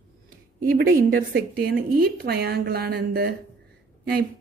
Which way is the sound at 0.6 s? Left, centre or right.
Right.